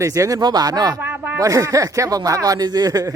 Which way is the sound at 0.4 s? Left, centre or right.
Right.